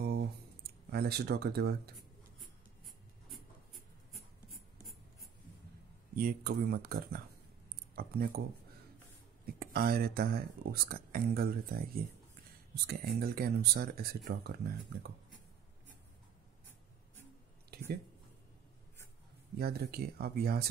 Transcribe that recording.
तो eyelashes draw करते वक्त ये कभी मत करना, अपने को एक आई रहता है, उसका एंगल रहता है, ये उसके एंगल के अनुसार ऐसे ड्रॉ करना है अपने को, ठीक है। याद रखिए आप यहाँ से।